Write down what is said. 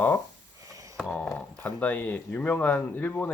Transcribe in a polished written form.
반다이 유명한 일본의.